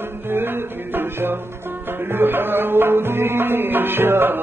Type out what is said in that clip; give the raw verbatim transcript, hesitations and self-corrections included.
اللوحة.